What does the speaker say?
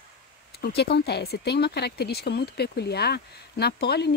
O que acontece? Tem uma característica muito peculiar na polinização.